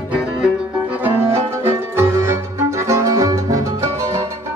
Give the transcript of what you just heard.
(no speech)